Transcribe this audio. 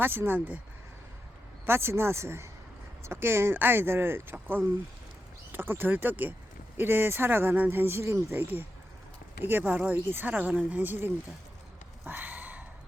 밭이 났는데 밭이 나서 조금 아이들 조금 덜 떴게 이래 살아가는 현실입니다. 이게 바로 이게 살아가는 현실입니다. 아.